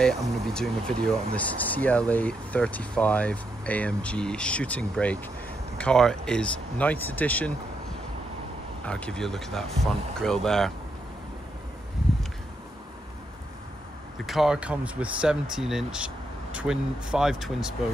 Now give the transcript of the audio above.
I'm going to be doing a video on this CLA 35 AMG shooting brake. The car is night edition. I'll give you a look at that front grille there. The car comes with 17-inch 5 twin spoke.